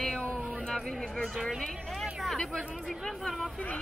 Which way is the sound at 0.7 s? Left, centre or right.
Centre.